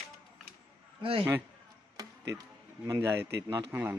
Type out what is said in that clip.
เฮ้ย เฮ้ย ติดมันใหญ่ติดน็อตข้างหลัง